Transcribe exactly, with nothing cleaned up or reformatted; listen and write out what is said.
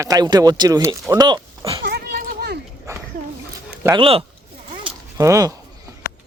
একাই উঠে পড়ছে রুহি। ওটো লাগলো। হুম।